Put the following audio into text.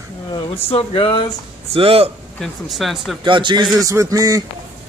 What's up, guys? What's up? Getting some sensitive. Got Jesus with me.